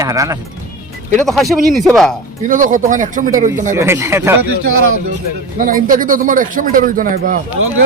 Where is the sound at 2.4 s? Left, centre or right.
Right.